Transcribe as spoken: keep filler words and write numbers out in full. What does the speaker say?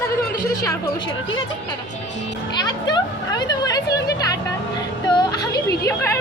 তাহলে তোমাদের সাথে শেয়ার করবো সেটা, ঠিক আছে? টাটা। এত আমি তো বলেছিলাম যে টাটা, তো আমি ভিডিও করার।